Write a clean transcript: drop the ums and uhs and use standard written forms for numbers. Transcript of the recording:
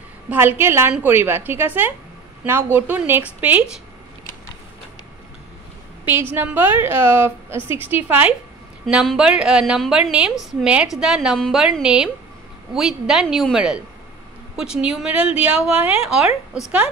ভালকে লাৰ্ণ কৰিবা, ঠিক আছে? Now go to next page, page number 65. Number names, match the number name with the numeral. कुछ numeral दिया हुआ है और उसका।